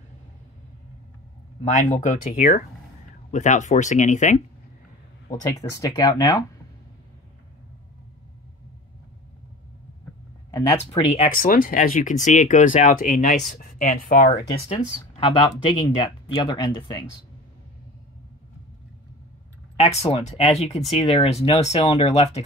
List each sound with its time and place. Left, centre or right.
1.6 s speech: left
5.6 s speech: centre
10.8 s speech: left
15.1 s speech: left
19.8 s speech: left